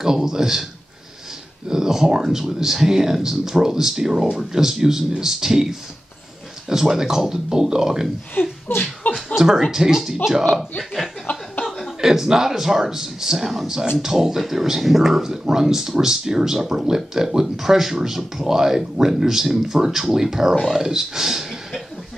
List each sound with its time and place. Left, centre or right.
0.0 s speech: centre
1.7 s speech: centre
8.4 s speech: left
9.0 s a sound: left
9.7 s speech: centre
11.3 s a sound: left
12.0 s speech: centre